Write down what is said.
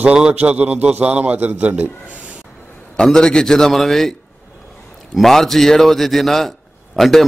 సర్వరక్షాచూర్ణంతో స్నానం ఆచరించండి. అందరికీ చిన్న మనవి, మార్చి 7వ తేదీన అంటే